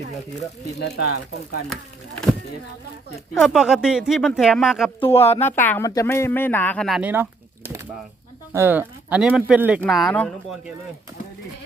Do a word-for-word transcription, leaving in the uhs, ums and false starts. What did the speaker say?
สิบนาทีแล้ว ติดหน้าต่างป้องกัน safe safety เออปกติที่มันแถมมากับตัวหน้าต่างมันจะไม่ไม่หนาขนาดนี้เนาะ เหล็กบาง เออ อันนี้มันเป็นเหล็กหนาเนาะ น้องบอลเกะเลย